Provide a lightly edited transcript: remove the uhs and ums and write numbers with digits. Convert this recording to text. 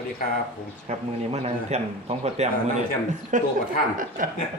สดีครับผม ครับ มื้อนี้มานั่งแท่นของพ่อแต้มมื้อนี้ นั่งแท่นตัวประธาน